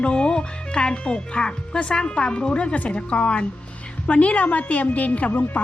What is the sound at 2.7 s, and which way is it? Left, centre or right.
Speech, left.